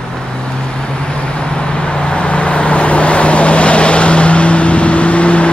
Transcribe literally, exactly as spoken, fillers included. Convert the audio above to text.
(no speech)